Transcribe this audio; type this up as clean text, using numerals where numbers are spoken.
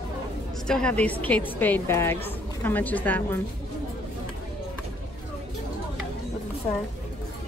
Still have these Kate Spade bags. How much is that one? What does it say?